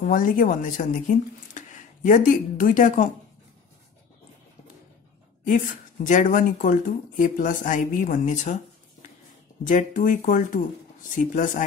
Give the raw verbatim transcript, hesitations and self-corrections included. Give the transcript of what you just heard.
वानले के भन्दैछ भनेदेखि यदि दुईटा क if Z one equal to A plus IB भन्ने छ Z two equal to C plus I.